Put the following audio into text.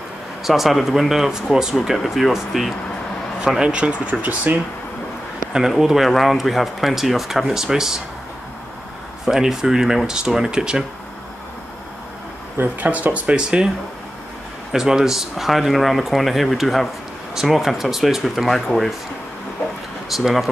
So outside of the window, of course, we'll get the view of the front entrance, which we've just seen. And then all the way around, we have plenty of cabinet space for any food you may want to store in the kitchen. We have countertop space here, as well as hiding around the corner here, we do have some more countertop space with the microwave. So then up.